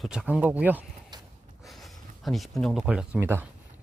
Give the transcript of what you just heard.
도착한 거고요. 한 20분 정도 걸렸습니다.